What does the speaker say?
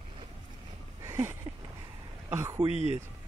Охуеть.